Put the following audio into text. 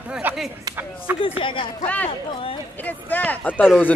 She goes, yeah, I got a crop top on. It's that. I thought it was a